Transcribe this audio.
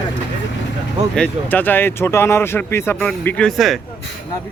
এই চাচা, এই ছোট আনারসের পিস আপনার বিক্রি হয়েছে?